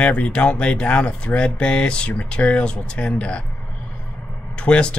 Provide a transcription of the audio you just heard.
Whenever you don't lay down a thread base, your materials will tend to twist.